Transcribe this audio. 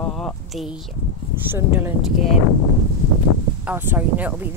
The Sunderland game. Oh, sorry, no, it'll be